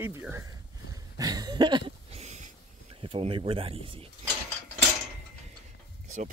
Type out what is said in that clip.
If only it were that easy. So.